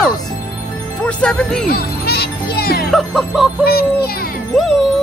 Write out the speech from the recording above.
470! Oh, heck yeah! Heck yeah! Woo!